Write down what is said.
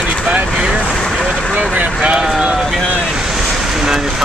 95 here. Get with the program, guys. A little bit behind. 295.